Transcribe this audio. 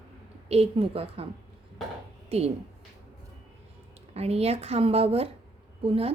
एक मुका खांब, 3 आणि या खांबावर पुन्हा.